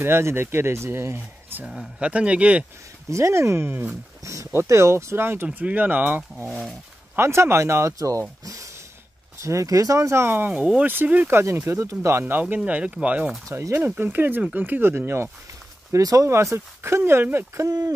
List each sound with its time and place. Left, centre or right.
0.0 s speech: right
2.0 s speech: centre
3.1 s speech: right
4.2 s speech: right
7.2 s speech: right
11.4 s speech: right; by 13.3 s centre
13.5 s speech: right
13.8 s speech: right
15.9 s speech: right
16.3 s speech: right
17.6 s speech: right